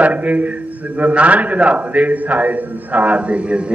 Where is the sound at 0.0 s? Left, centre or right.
Right.